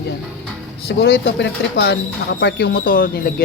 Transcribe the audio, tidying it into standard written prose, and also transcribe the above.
Yan. Siguro ito pinagtripan, nakapark yung motor, nilagyan.